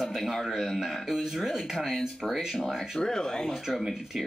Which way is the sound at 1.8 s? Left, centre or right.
Centre.